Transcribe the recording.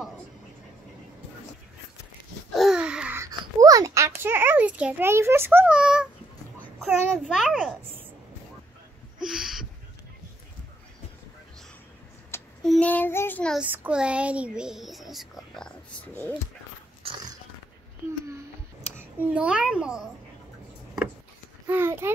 Oh, I'm extra early to get ready for school. Coronavirus. Nah, there's no school anyways. Let's go back to sleep. Normal. Time.